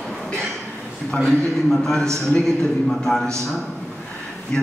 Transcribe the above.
Η Παναγία Βηματάρισσα λέγεται Βηματάρισσα.